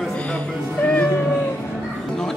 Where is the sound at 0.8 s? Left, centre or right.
Centre.